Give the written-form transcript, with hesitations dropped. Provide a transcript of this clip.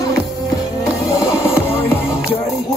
Sorry, dirty.